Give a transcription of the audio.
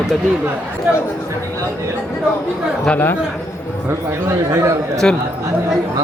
कधी येईल? झाला, चल.